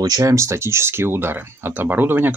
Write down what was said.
Получаем статические удары от оборудования.